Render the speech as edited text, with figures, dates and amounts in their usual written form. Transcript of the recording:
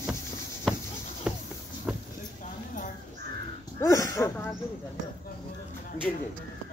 गिर गई।